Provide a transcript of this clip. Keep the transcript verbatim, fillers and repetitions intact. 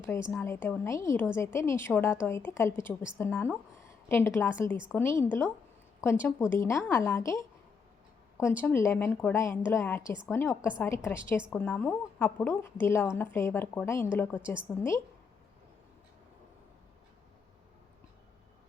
ప్రయోజనాలు అయితే ఉన్నాయి. ఈరోజైతే నేను సోడాతో అయితే కలిపి చూపిస్తున్నాను. రెండు గ్లాసులు తీసుకొని ఇందులో కొంచెం పుదీనా అలాగే కొంచెం లెమన్ కూడా ఇందులో యాడ్ చేసుకొని ఒక్కసారి క్రష్ చేసుకుందాము. అప్పుడు దీనిలో ఉన్న ఫ్లేవర్ కూడా ఇందులోకి వచ్చేస్తుంది.